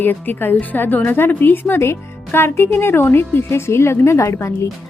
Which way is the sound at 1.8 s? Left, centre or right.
Left.